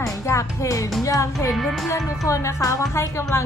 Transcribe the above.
อยากเห็นเพื่อนๆทุกคนนะคะมาให้กำลัง